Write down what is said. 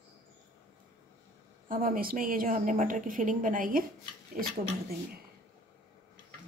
अब हम इसमें ये जो हमने मटर की फिलिंग बनाई है इसको भर देंगे।